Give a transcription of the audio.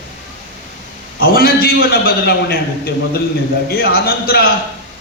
ಅವನ ಜೀವನ ಬದಲಾವಣೆ ಆಗುತ್ತೆ ಮೊದಲನೇದಾಗಿ. ಆನಂತರ.